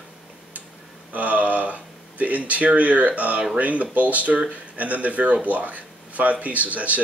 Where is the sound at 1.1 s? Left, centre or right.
Right.